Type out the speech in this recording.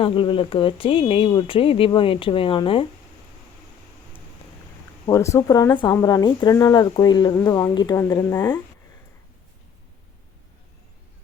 அகல் விளக்கு வச்சு நெய் ஊற்றி தீபம் ஏற்றுவேன் நான். ஒரு சூப்பரான சாம்பிராணி திருநள்ளாறு கோயிலிருந்து வாங்கிட்டு வந்திருந்தேன்.